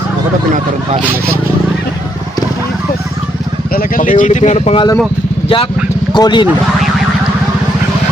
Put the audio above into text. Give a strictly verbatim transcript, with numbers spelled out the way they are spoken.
Ako ba tinatarantado na ito? Talagang Pakiulit nga ano pangalan mo? Jack Colin.